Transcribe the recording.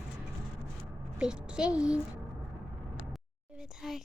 Bekleyin. Evet.